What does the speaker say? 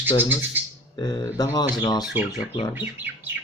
Kuşlarınız daha az rahatsız olacaklardır.